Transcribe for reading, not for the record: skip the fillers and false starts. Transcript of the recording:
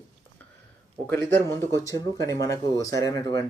ఒకరిద్దరు ముందుకు వచ్చిండ్రు, కానీ మనకు సరైనటువంటి.